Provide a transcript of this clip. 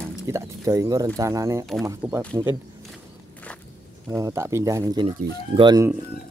Kita didoi engko rencanane omahku mungkin tak pindah ning kene iki. Nggon.